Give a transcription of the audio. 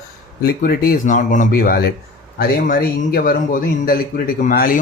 Liquidity is not gonna be valid. அதே மாதிரி இங்கே வரும்போது இந்த லிக்விடிட்டிக்கு மேலேயும்.